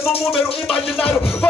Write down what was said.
num número imaginário.